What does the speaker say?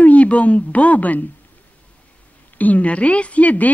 Ji bom boben. In res je.